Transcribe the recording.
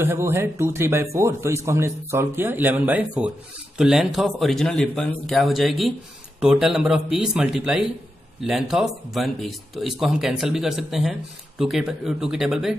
है वो है 2 3/4, तो इसको हमने सॉल्व किया 11/4। तो length of original ribbon क्या हो जाएगी, total number of piece multiply length of one piece. तो इसको हम कैंसिल भी कर सकते हैं 2 की टेबल पे।